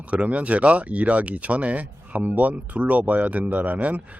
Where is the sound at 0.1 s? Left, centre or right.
Right.